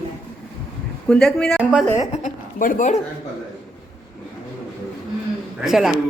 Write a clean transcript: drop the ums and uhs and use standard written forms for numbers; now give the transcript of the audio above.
कुंदक मी timepass आहे बडबड. चला.